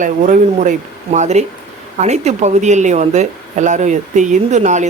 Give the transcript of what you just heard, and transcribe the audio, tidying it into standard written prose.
உறவின் முறை மாதிரி அனைத்து பகுதிகளிலையும் வந்து எல்லோரும் இந்து நாளிதழ்.